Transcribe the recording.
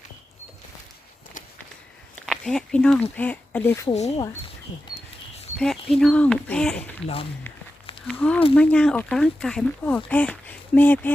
แพะพี่น้องแพะอเดโฟอะแพะพี่น้องแพะ Lamm. อ๋อมาย่างออกกำลังกายมาพ่อแพะแม่แพะ